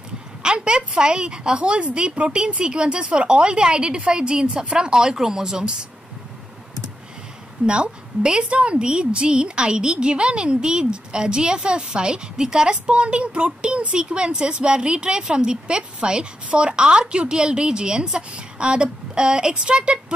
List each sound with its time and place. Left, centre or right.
0.4 s a woman's voice: centre
7.6 s a woman's voice: centre